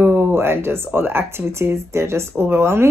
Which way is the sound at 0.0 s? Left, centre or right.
Right.